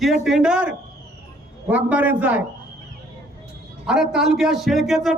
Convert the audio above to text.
हे टेंडर वाघमाऱ्यांचं आहे. अरे तालुक्यात शेळकेचं.